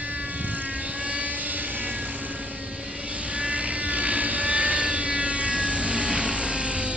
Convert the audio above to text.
(no speech)